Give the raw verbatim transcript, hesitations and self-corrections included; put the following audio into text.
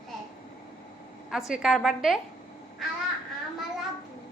হ্যাঁ। আজকে কার বার্থডে? আমার।